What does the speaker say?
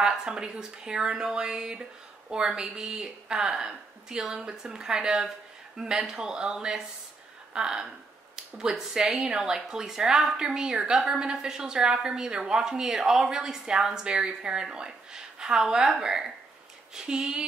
Somebody who's paranoid or maybe dealing with some kind of mental illness would say, you know, like police are after me or government officials are after me, they're watching me. It all really sounds very paranoid. However, he